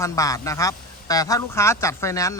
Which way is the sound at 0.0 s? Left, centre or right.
Centre.